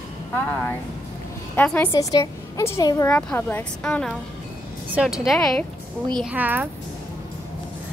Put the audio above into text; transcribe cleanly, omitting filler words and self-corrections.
Hi. That's my sister, and today we're at Publix. Oh no. So today we have